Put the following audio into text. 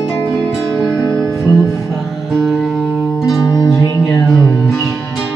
For finding out.